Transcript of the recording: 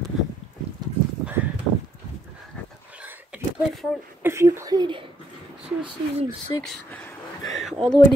If you played since season 6 all the way to